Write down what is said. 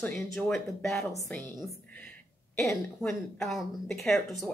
Enjoyed the battle scenes and when the characters were